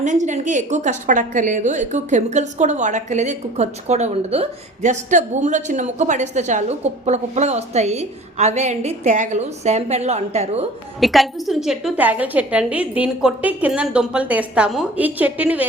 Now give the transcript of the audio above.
పండించడానికి ఎక్కువ కష్టపడక్కర్లేదు, ఎక్కువ కెమికల్స్ కూడా వాడక్కర్లేదు, ఎక్కువ ఖర్చు కూడా ఉండదు. జస్ట్ భూమిలో చిన్న ముక్క పడేస్తే చాలు, కుప్పలు కుప్పలుగా వస్తాయి. అవే అండి తేగలు, శాంపెన్లో అంటారు. ఈ కనిపిస్తున్న చెట్టు తేగల చెట్టు అండి. దీన్ని కొట్టి కింద దుంపలు తీస్తాము. ఈ చెట్టుని.